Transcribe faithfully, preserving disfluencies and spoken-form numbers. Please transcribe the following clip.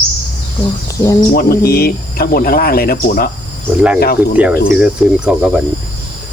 ปู่เขียน งวดเมื่อกี้ทั้งบนทั้งล่างเลยนะปู่เนาะ บนล่างคือเตียวซื้อศูนย์เก้ากับอัน